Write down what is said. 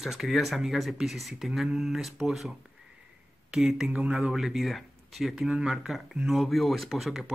Nuestras queridas amigas de Piscis, si tengan un esposo que tenga una doble vida, si aquí nos marca novio o esposo que pueda